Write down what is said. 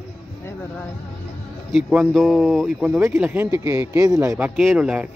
Es verdad. Y cuando ve que la gente que es de la de Vaquero, la